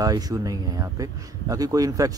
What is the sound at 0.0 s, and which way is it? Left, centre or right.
Speech, centre.